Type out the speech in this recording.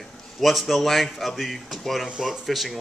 What's the length of the quote-unquote fishing